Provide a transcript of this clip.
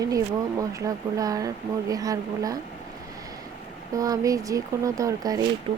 নিব মশলাগুলো আর মুরগির হাড়গুলা। তো আমি যে কোনো তরকারি একটু